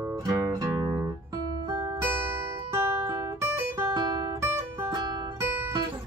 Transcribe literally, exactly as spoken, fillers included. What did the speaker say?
(no speech)